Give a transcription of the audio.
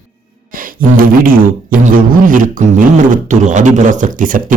இந்த வீடியோ எங்கள் ஊரில் இருக்கும் மேல்மருவத்தூர் ஆதிபராசக்தி சக்தி.